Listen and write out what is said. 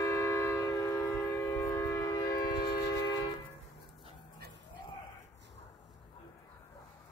(no speech)